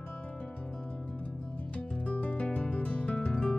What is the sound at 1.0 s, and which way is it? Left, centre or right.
Music, left.